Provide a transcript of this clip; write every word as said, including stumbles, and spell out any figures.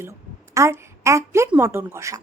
আর এক plate mutton কষা।